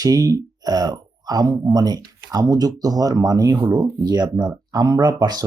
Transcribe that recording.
সেই মানে আমুযুক্ত হওয়ার মানেই হলো যে আপনার আমরা।